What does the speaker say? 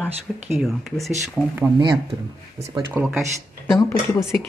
Plástico aqui, ó, que vocês compram a metro. Você pode colocar a estampa que você